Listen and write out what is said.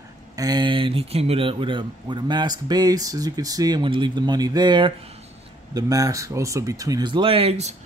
And he came with a mask base, as you can see. I'm going to leave the money there. The mask also between his legs.